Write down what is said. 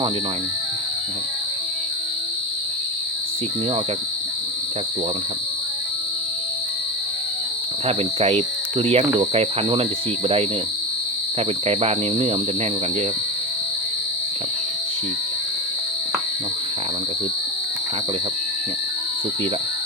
อนอยู่หน่อยนึงนะครับ สีกเนื้อออกจากตัวมันครับ ถ้าเป็นไก่เลี้ยงหรือว่าไก่พันธุ์พวกนั้นจะฉีกมาได้เนื้อ ถ้าเป็นไก่บ้านนี่เนื้อมันจะแน่นกว่ากันเยอะครับ ครับฉีก เนาะขามันก็คือหักเลยครับ เนี่ยสุกดีละ